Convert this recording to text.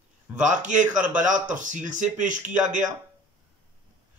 वाक़िए Karbala तफसील से पेश किया गया।